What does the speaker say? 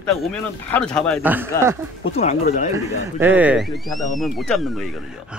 딱 오면은 바로 잡아야 되니까 보통 안 그러잖아요, 우리가. 네. 이렇게 하다 보면 못 잡는 거예요, 이거를요.